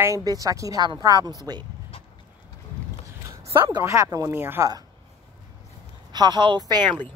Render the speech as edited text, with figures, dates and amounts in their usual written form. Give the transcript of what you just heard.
Same bitch I keep having problems with. Something gonna happen with me and her. Her whole family.